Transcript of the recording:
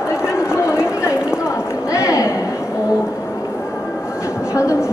네, 그래서 더 의미가 있는 것 같은데, 방금.